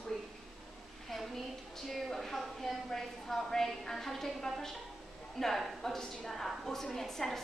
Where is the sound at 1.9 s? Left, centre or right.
Centre.